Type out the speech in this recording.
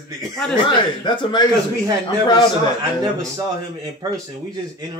Right, that's amazing. Because we had never saw. I never saw him in person. We just interacted.